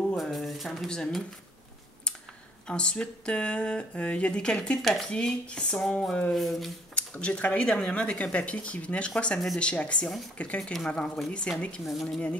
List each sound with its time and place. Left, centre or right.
0.1 s a sound: centre
0.8 s speech: centre
2.7 s speech: centre
4.8 s speech: centre
5.1 s speech: centre
6.3 s speech: centre
7.0 s speech: left
11.8 s speech: centre